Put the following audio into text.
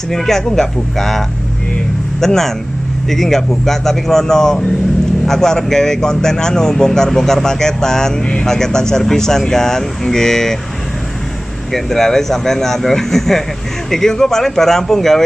Ini aku nggak buka. Tenan. Iki nggak buka, tapi krono aku arep gawe konten anu bongkar-bongkar paketan, paketan servisan kan. Nggih. Nggih ndelale sampean anu. Iki engko paling bar rampung gawe.